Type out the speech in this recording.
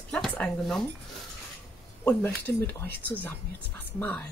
Platz eingenommen und möchte mit euch zusammen jetzt was malen.